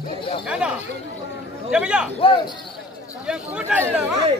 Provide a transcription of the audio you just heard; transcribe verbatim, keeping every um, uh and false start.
ஏண்டா? ஏ பையா, என் கூட்டாளிடா.